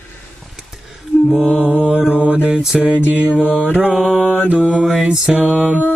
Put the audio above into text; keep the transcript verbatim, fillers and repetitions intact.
Богородице Діво, радуйся.